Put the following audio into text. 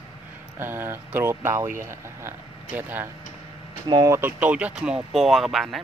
គ្របដោយគេថាថ្មតូចតូចថ្មពណ៌ក៏បានដែរ។